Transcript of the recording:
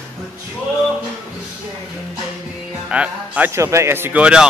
Arch your back as you go down.